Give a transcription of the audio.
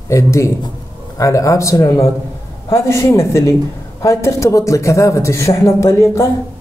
ال D على epsilon naught. هذا الشيء يمثل لي، هاي ترتبط لكثافة الشحنة الطليقة.